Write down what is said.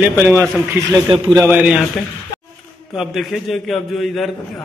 पहले वहाँ से हम खींच लेते हैं पूरा वायर यहाँ पे। तो आप देखिए जो कि अब जो इधर।